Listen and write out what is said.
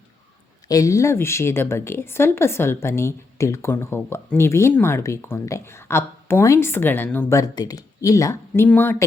ಎಲ್ಲ ವಿಷಯದ ಬಗ್ಗೆ ಸ್ವಲ್ಪ ಸ್ವಲ್ಪನೇ ತಿಳ್ಕೊಂಡು ಹೋಗುವ. ನೀವೇನು ಮಾಡಬೇಕು ಅಂದರೆ ಆ ಪಾಯಿಂಟ್ಸ್ಗಳನ್ನು ಬರೆದಿಡಿ, ಇಲ್ಲ ನಿಮ್ಮ.